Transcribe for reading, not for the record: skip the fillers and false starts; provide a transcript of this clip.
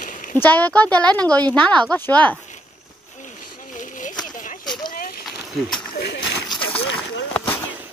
Trai có tiền lấy năng gọi gì nó là có sữa.